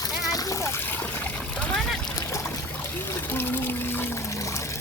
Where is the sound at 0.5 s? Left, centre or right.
Left.